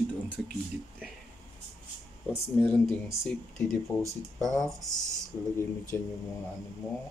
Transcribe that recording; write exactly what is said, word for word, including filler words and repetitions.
Doon sa gilid. Tapos meron ding safety deposit box. Lalagay mo dyan yung mga ano mo.